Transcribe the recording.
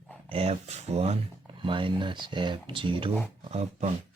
F1 minus F0 upon.